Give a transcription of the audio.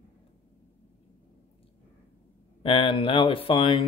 And now it finds